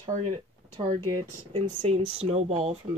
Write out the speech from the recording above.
Target Insane Snowball from